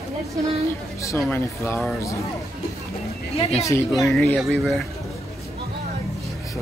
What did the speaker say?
So many flowers, and you can see greenery everywhere.